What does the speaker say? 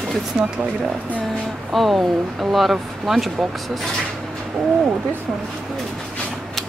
It's not like that. Yeah. Oh, a lot of lunch boxes. Oh, this one is good.